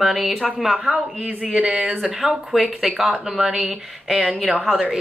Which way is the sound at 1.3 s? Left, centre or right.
Right.